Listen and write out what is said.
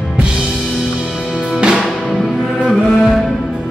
(no speech)